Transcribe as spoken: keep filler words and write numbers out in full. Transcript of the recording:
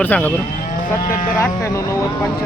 सांगा बरं. सत्याहत्तर अठ्ठ्याण्णव नव्वद पंच्याण्णव.